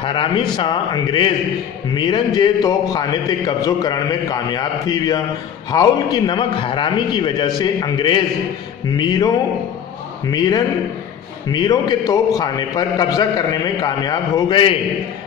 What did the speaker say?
हरामी सां अंग्रेज़ मीरन जे तोपखाने ते कब्ज़ो करण में कामयाब थी विया। हाउल की नमक हरामी की वजह से अंग्रेज़ मीरों के तोपखाने पर कब्ज़ा करने में कामयाब हो गए।